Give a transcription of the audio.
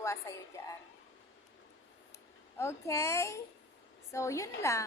Sa'yo dyan. Okay? So, yun lang.